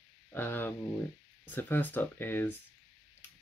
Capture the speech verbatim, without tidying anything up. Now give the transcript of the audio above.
Um, so first up is